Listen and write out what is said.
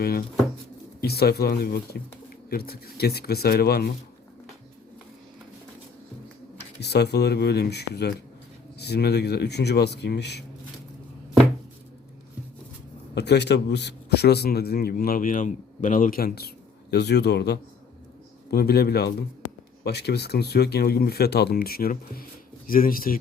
Böyle. İç sayfalarına bir bakayım. Yırtık, kesik vesaire var mı? İç sayfaları böyleymiş, güzel. Çizme de güzel. Üçüncü baskıymış. Arkadaşlar bu şurasında dediğim gibi bunlar yine ben alırken yazıyordu orada. Bunu bile bile aldım. Başka bir sıkıntısı yok. Yine uygun bir fiyat aldığımı düşünüyorum. İzlediğiniz için teşekkür.